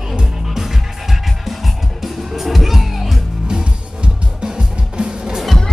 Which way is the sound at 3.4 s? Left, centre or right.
Right.